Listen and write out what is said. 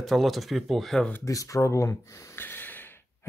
A lot of people have this problem.